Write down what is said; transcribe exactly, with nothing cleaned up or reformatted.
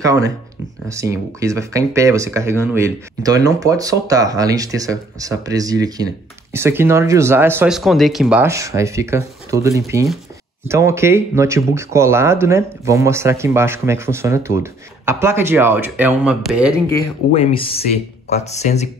Né? Assim, o case vai ficar em pé, você carregando ele. Então ele não pode soltar, além de ter essa, essa presilha aqui, né? Isso aqui na hora de usar é só esconder aqui embaixo, aí fica tudo limpinho. Então, ok, notebook colado, né? Vamos mostrar aqui embaixo como é que funciona tudo. A placa de áudio é uma Behringer U M C quatrocentos e